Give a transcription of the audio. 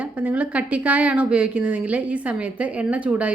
അപ്പം നിങ്ങൾ കട്ടിക്കായാണ് ഉപയോഗിക്കുന്നതെങ്കിൽ ഈ സമയത്ത് എണ്ണ ചൂടായി.